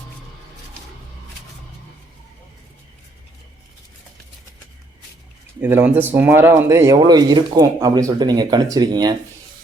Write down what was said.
இதில் வந்து சுமாராக வந்து எவ்வளோ இருக்கும் அப்படின்னு சொல்லிட்டு நீங்கள் கணிச்சிருக்கீங்க?